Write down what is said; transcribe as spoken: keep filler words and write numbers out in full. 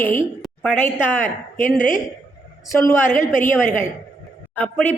படைத்தார் என்று சொல்வார்கள் பெரியவர்கள். அப்படி.